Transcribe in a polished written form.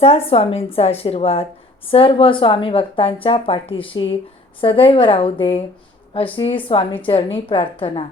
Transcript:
स्वामींचा आशीर्वाद सर्व स्वामी भक्तांच्या पाठीशी सदैव राहू दे अशी स्वामीचरणी प्रार्थना.